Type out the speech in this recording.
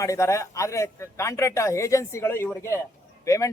ಮಾಡಿದ್ದಾರೆ. ಆದರೆ ಕಾಂಟ್ರಾಕ್ಟ್ ಏಜೆನ್ಸಿಗಳು ಇವರಿಗೆ ಪೇಮೆಂಟ್.